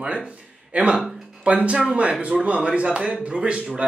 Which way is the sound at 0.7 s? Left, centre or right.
Right.